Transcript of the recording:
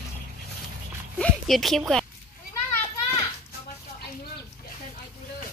หยุดคลิปก่อน น่ารักอ่ะ.